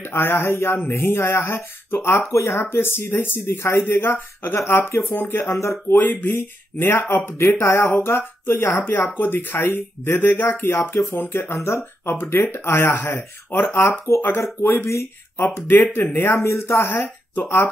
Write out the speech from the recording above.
आया है या नहीं आया है। तो आपको यहाँ पे सीधे सी दिखाई देगा। अगर आपके फोन के अंदर कोई भी नया अपडेट आया होगा तो यहाँ पे आपको दिखाई दे देगा कि आपके फोन के अंदर अपडेट आया है। और आपको अगर कोई भी अपडेट नया मिलता है तो आप